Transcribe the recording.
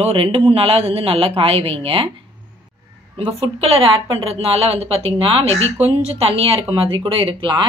2-3 நாளாவது வந்து நல்லா காய வைங்க. நம்ம food colour add பண்ணுறதுனால வந்து பார்த்திங்கன்னா மேபி கொஞ்சம் தண்ணியாக இருக்க மாதிரி கூட இருக்கலாம்.